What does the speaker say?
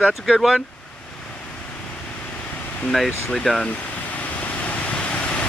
That's a good one. Nicely done.